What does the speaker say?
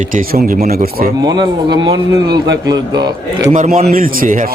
এটি সঙ্গী মনে করছে। মনের লগে মন মিল থাকলে তো। তোমার মন মিলছে হ্যাঁ।